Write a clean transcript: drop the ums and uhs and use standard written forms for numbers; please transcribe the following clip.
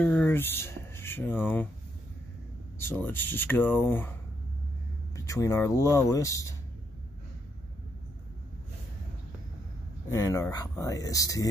Show. So let's just go between our lowest and our highest.